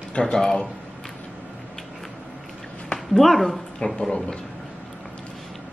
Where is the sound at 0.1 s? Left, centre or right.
Left.